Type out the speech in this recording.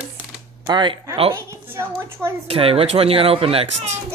All right. Oh. I'm making sure which one's Okay, which one you gonna open next?